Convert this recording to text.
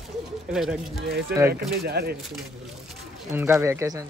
रख ऐसे रखने जा रहे हैं। उनका વેકેશન.